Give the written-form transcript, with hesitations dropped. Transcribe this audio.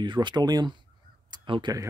Use Rust-Oleum. Okay,